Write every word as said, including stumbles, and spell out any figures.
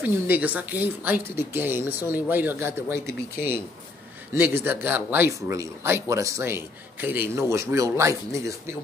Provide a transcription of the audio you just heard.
You niggas, I gave life to the game. It's only right I got the right to be king. Niggas that got life really like what I saying. Cause they know it's real life. Niggas feel.